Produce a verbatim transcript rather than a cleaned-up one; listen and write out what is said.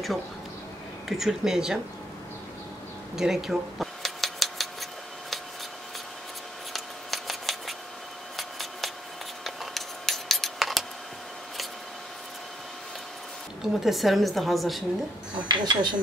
Çok küçültmeyeceğim. Gerek yok. Domateslerimiz de hazır şimdi. Arkadaşlar şimdi.